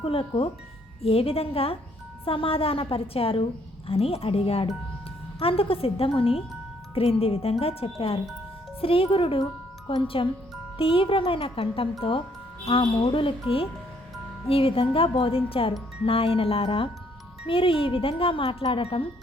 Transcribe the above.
ఏ విధంగా సమాధానపరిచారు అని అడిగాడు. అందుకు సిద్ధముని క్రింది విధంగా చెప్పారు. శ్రీగురుడు కొంచెం తీవ్రమైన కంఠంతో ఆ మూడులకి ఈ విధంగా బోధించారు. నాయనలారా, మీరు ఈ విధంగా మాట్లాడటం